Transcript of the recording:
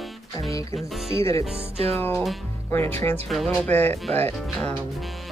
I mean, you can see that it's still going to transfer a little bit, but